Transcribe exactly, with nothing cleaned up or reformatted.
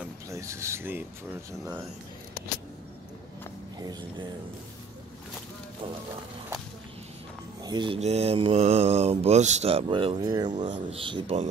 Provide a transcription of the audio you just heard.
A place to sleep for tonight. Here's a damn. Uh, here's a damn uh, bus stop right over here. I'm gonna have to sleep on the.